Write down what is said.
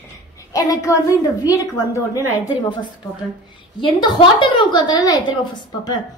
எனக்கு வந்து இந்த வீடுக்கு வந்த உடனே நான் எது தெரியுமா ஃபர்ஸ்ட் பார்ப்பேன்? எந்த ஹோட்டல் ரூமுக்கு வந்தாலும் நான் எது தெரியுமா ஃபர்ஸ்ட் பார்ப்பேன்?